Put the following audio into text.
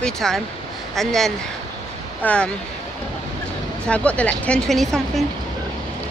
Time, and then so I got there like 10:20 something.